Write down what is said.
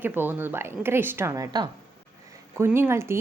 പോകുന്നത് ഭയങ്കര ഇഷ്ടമാണ് കേട്ടോ. കുഞ്ഞുങ്ങൾ തീ.